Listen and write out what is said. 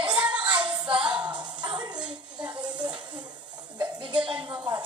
Usapang ayos ba? Ako naman. Bakit? Bigatan mo ko.